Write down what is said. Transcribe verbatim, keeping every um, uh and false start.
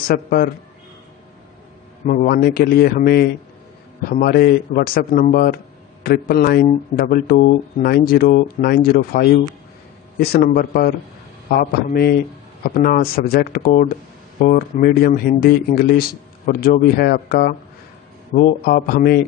WhatsApp पर मंगवाने के लिए हमें हमारे WhatsApp number triple nine double two nine zero nine zero five इस नंबर पर आप हमें अपना सब्जेक्ट कोड और मीडियम हिंदी, इंग्लिश और जो भी है आपका वो आप हमें।